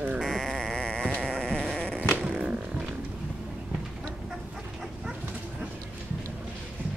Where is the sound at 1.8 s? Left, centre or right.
Left.